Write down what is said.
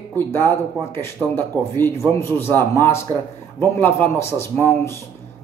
Cuidado com a questão da Covid, vamos usar máscara, vamos lavar nossas mãos.